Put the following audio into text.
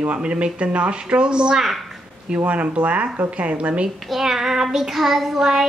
You want me to make the nostrils? Black. You want them black? Okay, let me... Yeah, because